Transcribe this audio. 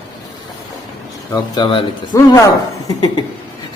সব চাবাই লিতেছে।